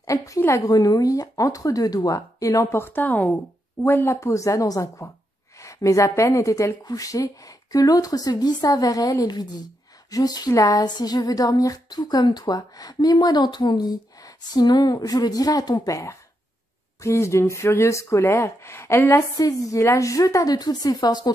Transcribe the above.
Elle prit la grenouille entre deux doigts et l'emporta en haut, où elle la posa dans un coin. Mais à peine était-elle couchée que l'autre se glissa vers elle et lui dit : « Je suis lasse et je veux dormir tout comme toi, mets-moi dans ton lit, sinon je le dirai à ton père. » Prise d'une furieuse colère, elle la saisit et la jeta de toutes ses forces.